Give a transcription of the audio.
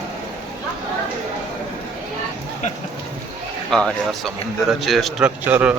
हा आहे असं मंदिराचे स्ट्रक्चर.